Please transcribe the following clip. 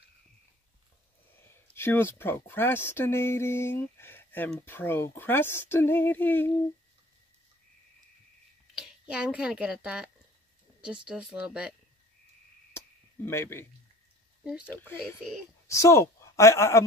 She was procrastinating and procrastinating. Yeah, I'm kind of good at that. Just a little bit. Maybe. You're so crazy. So, I'm